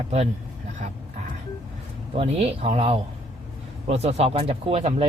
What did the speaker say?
Apple นะครับ ตัวนี้ของเรา โปรดตรวจสอบการจับคู่ให้สำเร็จ